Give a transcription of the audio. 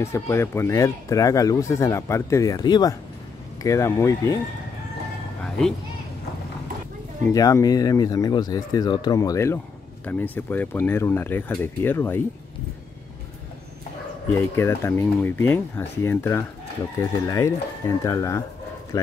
Se puede poner tragaluces en la parte de arriba. Queda muy bien. Ahí. Ya miren, mis amigos, este es otro modelo. También se puede poner una reja de fierro ahí. Y ahí queda también muy bien. Así entra lo que es el aire. Entra la